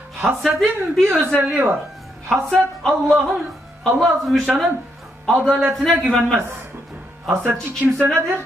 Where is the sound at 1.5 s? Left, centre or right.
Right.